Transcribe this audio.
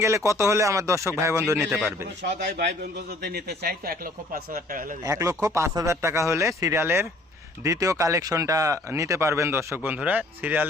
গেলে কত হলে আমার দর্শক ভাই বন্ধু নিতে পারবে? সদাই ভাই বন্ধু যদি নিতে চাই তো 1,05,000 টাকা হলে দিতে। 1,05,000 টাকা হলে সিরিয়ালের দ্বিতীয় কালেকশনটা নিতে পারবেন দর্শক বন্ধুরা। সিরিয়াল।